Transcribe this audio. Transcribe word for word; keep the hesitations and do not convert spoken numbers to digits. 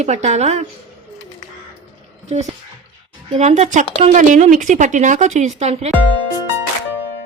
పట్టాలా చూసి ఇదంతా చక్కగా నేను మిక్సీ పట్టినాక చూపిస్తాను ఫ్రెండ్స్.